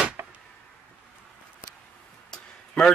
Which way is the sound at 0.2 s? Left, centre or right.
Right.